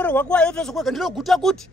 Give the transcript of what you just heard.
Rwakuvaefeso kwega ndinoguta kuti.